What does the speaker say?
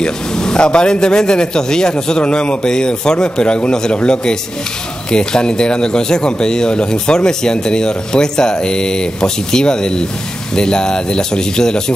Aparentemente en estos días nosotros no hemos pedido informes, pero algunos de los bloques que están integrando el Consejo han pedido los informes y han tenido respuesta positiva de la solicitud de los informes.